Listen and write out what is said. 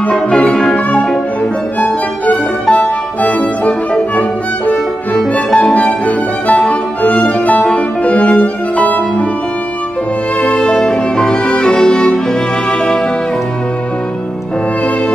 (no speech)